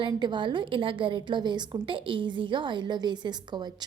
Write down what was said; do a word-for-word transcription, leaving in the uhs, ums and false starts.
అలాంటి వాళ్ళు ఇలా గరిటలో వేసుకుంటే ఈజీగా ఆయిల్లో వేసేసుకోవచ్చు.